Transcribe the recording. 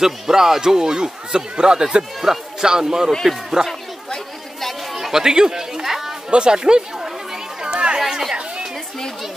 ઝબ્રા જોયું, ઝબ્રા તે ઝબ્રા, શાન મારો ટીબ્રા. પતી ગયું? બસ આટલું જ.